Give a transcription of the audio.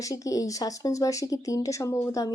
এই সাসপেন্স বার্ষিকী 3টা সম্ভবত আমি।